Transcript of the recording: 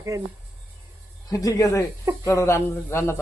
ঠিক আছে, করো রান্না। রান্না।